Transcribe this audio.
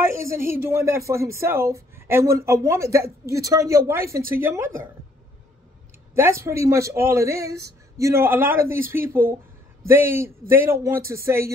Isn't he doing that for himself? And when a woman, that you turn your wife into your mother. That's pretty much all it is. You know, a lot of these people, they don't want to say, you